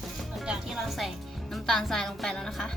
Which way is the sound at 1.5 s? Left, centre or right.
Centre.